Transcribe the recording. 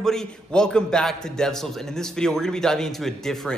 Everybody, welcome back to Devslopes, and in this video we're going to be diving into a different